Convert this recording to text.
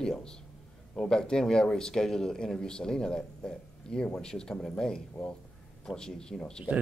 Videos. Well, back then we already scheduled to interview Selena that year when she was coming in May. Well, she got.